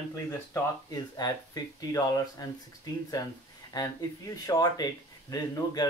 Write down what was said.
Currently the stock is at $50.16, and if you short it, there is no